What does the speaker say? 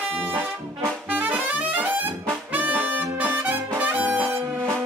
(no speech)